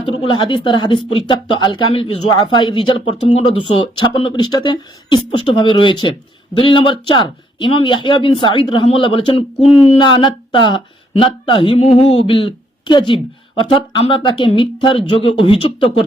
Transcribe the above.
মাতরুকুল হাদিস, তার হাদিস পরিত্যক্ত। আল কামিল ফি যুআফাই রিজাল প্রথম খণ্ড 256 পৃষ্ঠাতে স্পষ্টভাবে রয়েছে। দলিল নম্বর 4, ইমাম ইয়াহিয়া বিন সাঈদ রাহমাহুল্লাহ বলেছেন, কুন্না নাত্তাহিমুহু বিল কাযিব, অর্থাৎ আমরা তাকে মিথ্যার যোগে অভিযুক্ত।